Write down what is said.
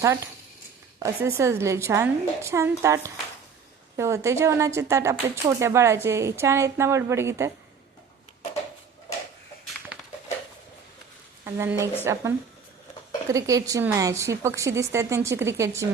ताट असे सजले छान छान ताट. हे होते जेवणाचे ताट आपल्या छोट्या बाळाचे. छान आहेत ना बडबड गीत. आता नेक्स्ट आपण क्रिकेटची मॅच. ही पक्षी दिसत आहेत त्यांची क्रिकेटची.